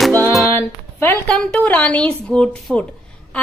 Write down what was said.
One, welcome to Rani's good food.